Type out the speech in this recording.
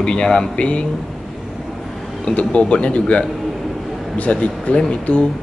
Bodinya ramping, untuk bobotnya juga bisa diklaim itu.